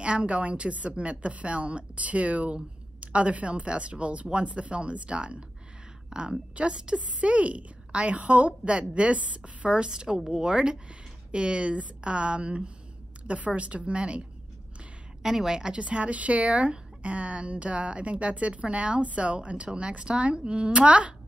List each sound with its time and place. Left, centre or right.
0.0 s a woman's voice: right
8.6 s a woman's voice: right
15.2 s a woman's voice: centre
15.8 s a woman's voice: right